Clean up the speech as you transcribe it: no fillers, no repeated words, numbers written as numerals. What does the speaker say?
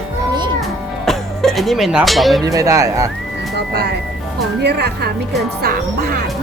นี่ ไอ้นี่ไม่นับหรอกไอ้นี่ไม่ได้อ่ะ ต่อไปของที่ราคาไม่เกิน 3 บาท